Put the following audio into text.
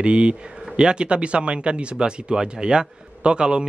Jadi ya kita bisa mainkan di sebelah situ aja ya. Toh kalau